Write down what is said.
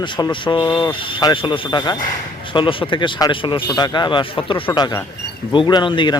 1600, 1650 টাকা, 1600 থেকে 1650 টাকা বা 1700 টাকা বগুড়া নন্দীগ্রাম।